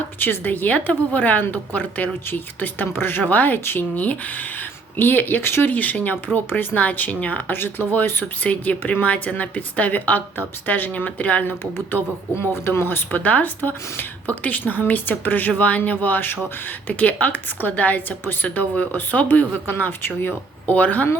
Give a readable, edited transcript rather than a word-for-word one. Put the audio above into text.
Чи здаєте ви в оренду квартиру, чи хтось там проживає, чи ні. І якщо рішення про призначення житлової субсидії приймається на підставі акта обстеження матеріально-побутових умов домогосподарства, фактичного місця проживання вашого, такий акт складається посадовою особою виконавчого органу.